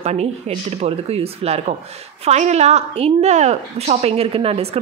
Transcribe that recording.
பண்ணி எடுத்துகிட்டு போகிறதுக்கு யூஸ்ஃபுல்லாக இருக்கும். ஃபைனலாக இந்த ஷாப் எங்கே இருக்குன்னு நான்.